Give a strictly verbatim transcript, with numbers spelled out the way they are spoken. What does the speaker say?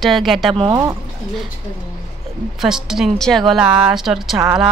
ఘటము ఫస్ట్ నుంచి అగో లాస్ట్ వరకు చాలా.